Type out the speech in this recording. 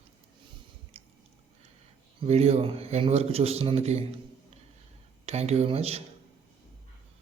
Video end వరకు చూస్తున్నందుకు thank you very much.